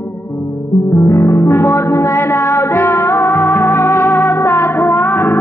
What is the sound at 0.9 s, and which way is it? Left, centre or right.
Music, left.